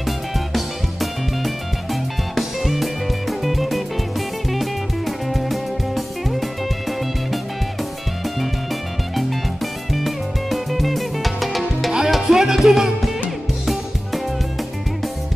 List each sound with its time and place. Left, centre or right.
2.3 s music: centre
9.9 s music: centre